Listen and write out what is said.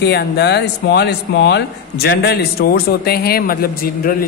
के अंदर small small general stores होते हैं, मतलब जनरल।